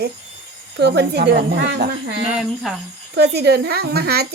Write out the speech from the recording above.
เพื่อเพิ่นสิเดินทางมาหา แม่นค่ะ เพื่อสิเดินทางมาหา